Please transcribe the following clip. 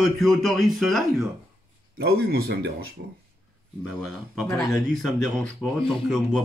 Tu autorises ce live? Ah oui, moi ça me dérange pas. Ben voilà, papa Voilà. Il a dit ça me dérange pas tant qu'on boit.